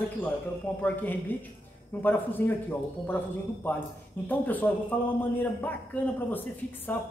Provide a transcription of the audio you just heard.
Aqui lá, eu quero pôr uma porquinha rebite e um parafusinho aqui, ó. Vou pôr um parafusinho do Palio. Então, pessoal, eu vou falar uma maneira bacana para você fixar.